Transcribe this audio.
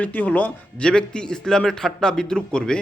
নীতি হলো, যে ব্যক্তি ইসলামের ঠাট্টা বিদ্রুপ করবে।